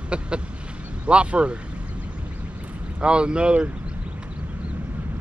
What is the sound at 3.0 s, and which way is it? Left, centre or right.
Speech, right.